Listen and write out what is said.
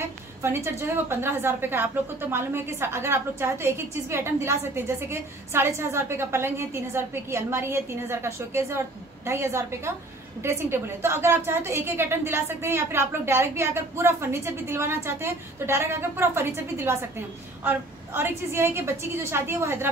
Furniture जो है वो 15,000 रुपए का। आप लोग को तो मालूम है कि अगर आप लोग चाहे तो एक एक चीज भी आइटम दिला सकते हैं, जैसे कि 6,500 रुपए का पलंग है, 3,000 रुपए की अलमारी है, 3,000 का शोकेस है और 2,500 रुपए का ड्रेसिंग टेबल है। तो अगर आप चाहे तो एक एक आइटम दिला सकते हैं, या फिर आप लोग डायरेक्ट भी आकर पूरा फर्नीचर भी दिलवाना चाहते हैं तो डायरेक्ट आकर पूरा फर्नीचर भी दिलवा सकते हैं। और एक चीज यह है कि बच्ची की जो शादी है वो हैदराबाद।